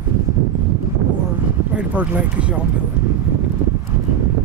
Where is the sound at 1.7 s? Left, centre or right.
Centre.